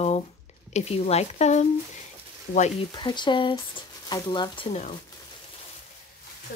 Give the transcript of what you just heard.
If you like them, what you purchased, I'd love to know. So